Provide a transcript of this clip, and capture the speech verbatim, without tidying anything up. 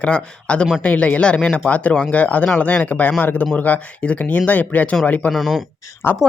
அது மட்டும் இல்லை, எல்லாருமே என்னை பார்த்துருவாங்க. அதனால தான் எனக்கு பயமாக இருக்குது முருகா. இதுக்கு நீ தான் எப்படியாச்சும் ஒரு வழி பண்ணணும். அப்போ.